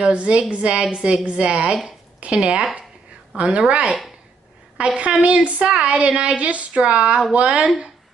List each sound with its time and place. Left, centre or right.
0.0 s a woman's voice: right